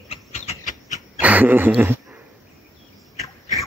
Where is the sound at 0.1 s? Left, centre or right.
Left.